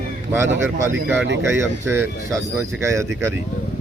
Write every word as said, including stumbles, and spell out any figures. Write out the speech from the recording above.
महानगरपालिका आणि काही आमचे शासनाचे काही अधिकारी.